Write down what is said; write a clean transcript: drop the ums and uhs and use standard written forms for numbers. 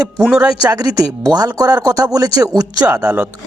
পুনরায় চাকরিতে বহাল করার কথা বলেছে উচ্চ আদালত।